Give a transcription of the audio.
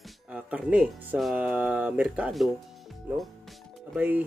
karne sa merkado, no? Abay.